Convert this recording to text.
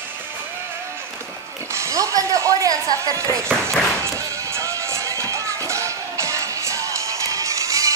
Look at the audience after trick.